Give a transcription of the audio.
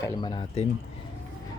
Kalma natin.